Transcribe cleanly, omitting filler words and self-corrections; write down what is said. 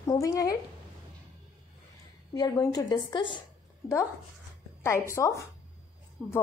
Moving ahead, we are going to discuss the types of